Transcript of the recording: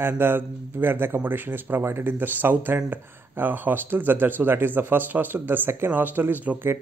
And where the accommodation is provided in the south end hostel. So that is the first hostel. The second hostel is located.